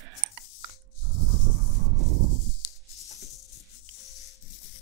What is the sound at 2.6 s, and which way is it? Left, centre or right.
Music, left.